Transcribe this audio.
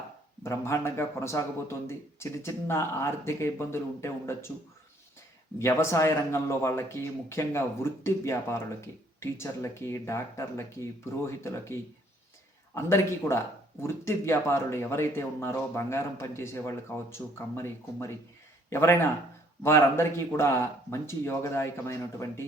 బ్రహ్మాండంగా కొనసాగబోతోంది. చిన్న చిన్న ఆర్థిక ఇబ్బందులు ఉంటే ఉండొచ్చు. వ్యవసాయ రంగంలో వాళ్ళకి, ముఖ్యంగా వృత్తి వ్యాపారులకి, టీచర్లకి, డాక్టర్లకి, పురోహితులకి అందరికీ కూడా వృత్తి వ్యాపారులు ఎవరైతే ఉన్నారో, బంగారం పనిచేసే వాళ్ళు కావచ్చు, కమ్మరి, కుమ్మరి ఎవరైనా వారందరికీ కూడా మంచి యోగదాయకమైనటువంటి.